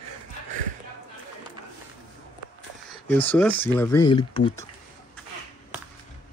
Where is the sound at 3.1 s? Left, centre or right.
Centre.